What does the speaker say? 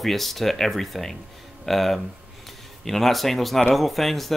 To everything. You know, not saying there's not other things.